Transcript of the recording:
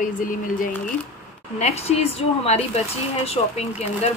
Easily मिल जाएंगी। Next चीज़ जो हमारी बची है शॉपिंग के अंदर।